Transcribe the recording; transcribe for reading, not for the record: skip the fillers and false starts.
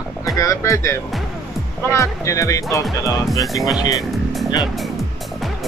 Nagre-repair din. Mga generator, gano'n, welding machine. Yan.